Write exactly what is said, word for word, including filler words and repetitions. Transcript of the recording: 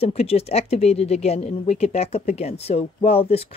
Could just activate it again and wake it back up again. So while this